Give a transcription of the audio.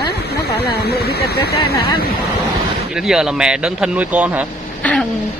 Nó bảo là mẹ đi chặt cái cây là ăn. Đến giờ là mẹ đơn thân nuôi con hả?